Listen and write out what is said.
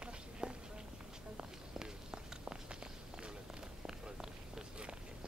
Навсегда избавиться. Спасибо. Поздравляю с праздником. С праздником.